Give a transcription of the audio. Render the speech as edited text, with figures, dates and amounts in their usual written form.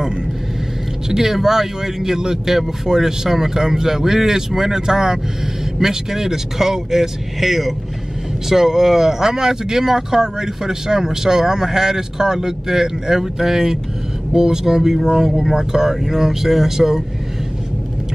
To get evaluated and get looked at before this summer comes up. It is winter time. Michigan, it is cold as hell. So I might have to get my car ready for the summer. So I'm gonna have this car looked at and everything, what was gonna be wrong with my car, you know what I'm saying? So